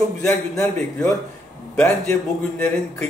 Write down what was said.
Çok güzel günler bekliyor. Bence bu günlerin